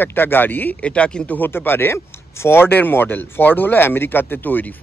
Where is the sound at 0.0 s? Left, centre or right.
Centre.